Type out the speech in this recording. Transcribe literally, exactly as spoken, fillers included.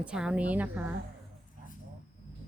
เช้านี้นะคะ